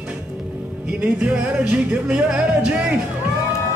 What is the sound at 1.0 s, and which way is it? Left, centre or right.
Music, centre.